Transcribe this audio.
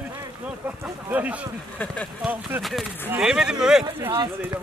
Değmedim mi Mehmet?